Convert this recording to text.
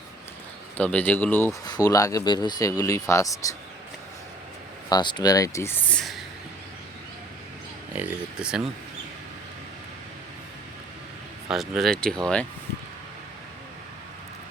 তবে যেগুলো ফুল আগে বের হয়েছে এগুলি first first varieties. এই যে দেখতেছেন, ফার্স্ট ভ্যারাইটি হয়।